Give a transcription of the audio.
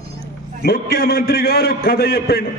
ముఖ్యమంత్రి గారు కథ చెప్పిండు.